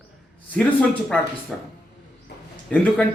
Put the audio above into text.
శిరసొంచి ప్రార్థిస్తాను. ఎందుకంటే.